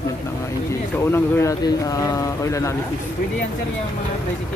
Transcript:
Ng engine. So unang gagawin natin, oil analysis. Pwede yan sir yung mga tricycle.